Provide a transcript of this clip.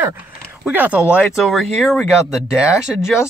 We got the lights over here. We got the dash adjust.